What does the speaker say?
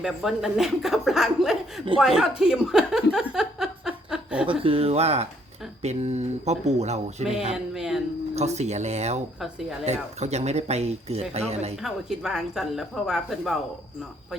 แบบบ่แนมกลับหลังเลย ปล่อยเฮาถิ่ม โอ้ก็คือว่าเป็นพ่อปู่เราใช่ไหมครับ แม่นแม่น เขาเสียแล้ว เขาเสีย แต่ แล้ว เขายังไม่ได้ไปเกิดไปอะไร เฮาก็คิดว่าจั่งซั่นแหล้วเพราะว่าเพิ่นเว้าเนาะพ่อ